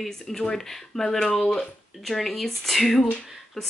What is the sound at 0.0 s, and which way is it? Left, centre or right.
Speech, centre.